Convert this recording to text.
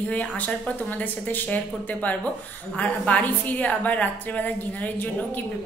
হয়ে আসার পর তোমাদের সাথে শেয়ার করতে পারবো। আর বাড়ি ফিরে আবার রাত্রেবেলা ডিনারের জন্য কি।